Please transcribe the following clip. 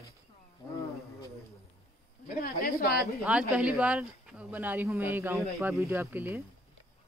आज पहली बार बना रही हूँ मैं ये गांव का वीडियो आपके लिए।